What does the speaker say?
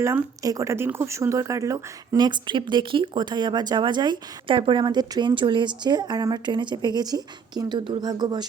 এই কটা দিন খুব সুন্দর কাটলো। নেক্সট ট্রিপ দেখি কোথায় আবার যাওয়া যায়। তারপরে আমাদের ট্রেন চলে এসছে আর আমরা ট্রেনে চেপে গেছি, কিন্তু দুর্ভাগ্যবশত।